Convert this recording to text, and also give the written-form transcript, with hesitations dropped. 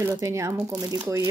Ce lo teniamo, come dico io.